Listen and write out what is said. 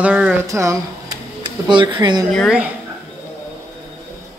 At the Buttercrane in Newry.